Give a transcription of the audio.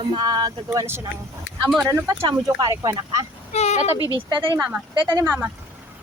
Magagawa na siya ng amor. Ano pa siya mo giocare qua nak ah? Aspetta bibi, aspetta ni mama, aspetta ni mama.